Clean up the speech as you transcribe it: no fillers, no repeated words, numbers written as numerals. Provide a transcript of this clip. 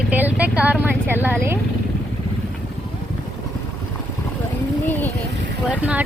ఇటు వెళ్తే కారు మంచి వెళ్ళాలి. ఇవన్నీ వరి.